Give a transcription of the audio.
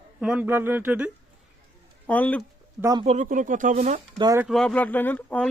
Oman blood লাইনের teddy. Only দাম পড়বে, কোনো কথা হবে না, ডাইরেক্ট র ব্লাড লাইনের।